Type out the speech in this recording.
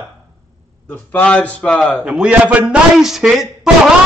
The 5 spot. And we have a nice hit behind.